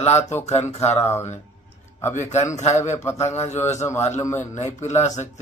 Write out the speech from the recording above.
तो कन खा रहा उन्हें। अब ये कन खाए हुए पतंगा जो है सो मालूम है नहीं पिला सकते।